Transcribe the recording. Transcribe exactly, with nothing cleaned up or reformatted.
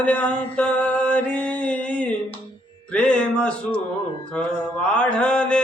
अंतरी, प्रेम सुख वाढले.